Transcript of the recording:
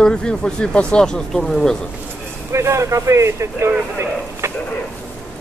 Everything for sea passage and stormy weather. QSR, copy, secure everything.